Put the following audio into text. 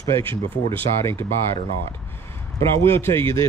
Inspection before deciding to buy it or not. But I will tell you this.